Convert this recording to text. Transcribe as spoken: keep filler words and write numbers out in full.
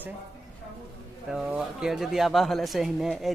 तो केউ যদি आबा হলে से हिने।